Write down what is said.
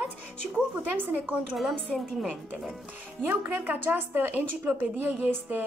Și cum putem să ne controlăm sentimentele. Eu cred că această enciclopedie este